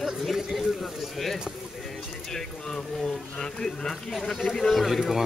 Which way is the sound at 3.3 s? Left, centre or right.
Left.